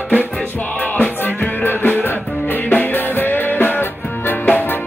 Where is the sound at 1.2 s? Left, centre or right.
Left.